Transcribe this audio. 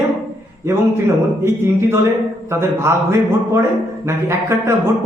এবং তৃণমূল এই তিনটি দলে তাদের ভাগ হয়ে ভোট পড়ে নাকি এক একটা ভোট?